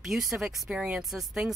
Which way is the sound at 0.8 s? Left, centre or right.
Centre.